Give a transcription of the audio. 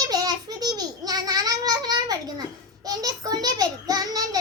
പേര് അശ്വതി ബി. ഞാൻ നാലാം ക്ലാസ്സിലാണ് പഠിക്കുന്നത്. എന്റെ സ്കൂളിന്റെ പേര് ഗവൺമെന്റ്.